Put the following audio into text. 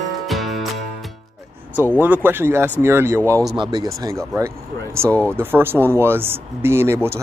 So one of the questions you asked me earlier, what was my biggest hang up, right? Right. So the first one was being able to